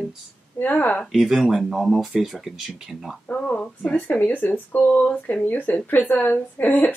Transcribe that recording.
Yeah. Even when normal face recognition cannot. Oh, so this can be used in schools, can be used in prisons.